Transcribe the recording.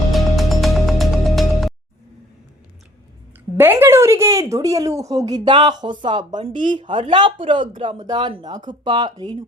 ಬೆಂಗಳೂರಿಗೆ ದುಡಿಯಲು ಹೋಗಿದ್ದ ಹೊಸ ಬಂಡಿ ಹರ್ಲಾಪುರ ಗ್ರಾಮದ ನಾಗಪ್ಪ ರೇಣು.